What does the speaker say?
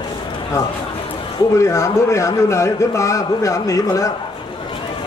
ผู้บริหารอยู่ไหนขึ้นมาผู้บริหารหนีมาแล้ว